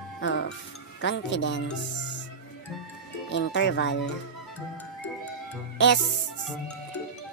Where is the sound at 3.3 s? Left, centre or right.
Left.